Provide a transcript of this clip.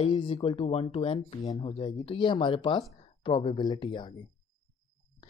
Is equal to 1 to n Pn हो जाएगी। तो ये हमारे पास प्रोबेबिलिटी आ गई।